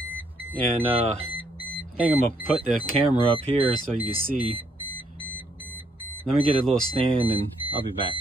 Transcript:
And I think I'm gonna put the camera up here so you can see. Let me get a little stand and I'll be back.